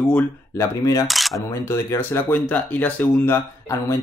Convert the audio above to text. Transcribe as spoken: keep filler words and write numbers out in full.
Google, la primera al momento de crearse la cuenta y la segunda al momento